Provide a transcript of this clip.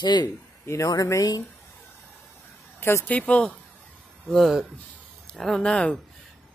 Too. You know what I mean? Because people, look, I don't know.